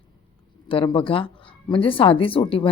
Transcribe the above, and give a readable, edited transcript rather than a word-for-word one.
तर बघा, म्हणजे साधीच ओटी.